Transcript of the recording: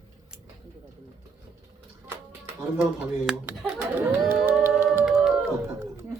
아름다운 밤이에요.